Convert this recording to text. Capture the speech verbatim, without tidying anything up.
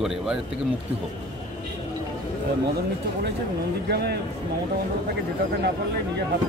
করে, এবার এর থেকে মুক্তি হোক। মদন মিত্র বলেছেন নন্দীগ্রামে মমতা বন্দ্যোপাধ্যায়কে জেতাতে না পারলে নিজের হাত।